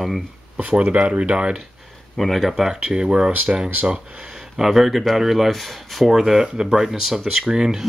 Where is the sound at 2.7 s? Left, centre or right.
Centre.